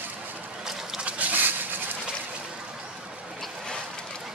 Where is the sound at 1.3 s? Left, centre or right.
Right.